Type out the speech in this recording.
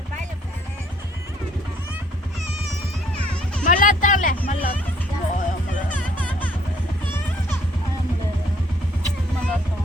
Malata le, malata.